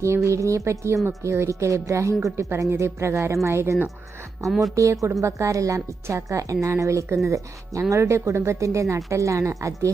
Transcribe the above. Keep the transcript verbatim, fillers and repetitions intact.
വീടിനെപ്പറ്റിയുമൊക്കെ ഒരിക്കൽ ഇബ്രാഹിംകുട്ടി പറഞ്ഞത് ഇപ്രകാരമായിരുന്നു. മമ്മൂട്ടിയെ കുടുംബക്കാരെല്ലാം ഇച്ചാക്ക എന്നാണ് വിളിക്കുന്നത്. ഞങ്ങളുടെ കുടുംബത്തിന്റെ നട്ടെല്ലാണ് അദ്ദേഹം.